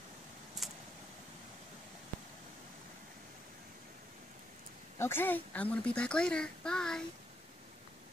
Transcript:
Okay, I'm going to be back later. Bye.